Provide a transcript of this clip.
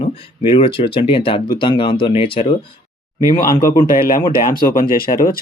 మీరు కూడా చూడొచ్చండి ఎంత అద్భుతంగా ఉందో నేచరు. మేము అనుకోకుండా వెళ్ళాము, డ్యామ్స్ ఓపెన్ చేశారు.